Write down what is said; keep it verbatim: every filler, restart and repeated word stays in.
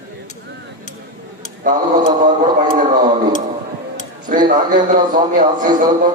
నాలుగో జత వారు కూడా బయలుదేరి రావాలి. శ్రీ నాగేంద్ర స్వామి ఆశీస్సులతో.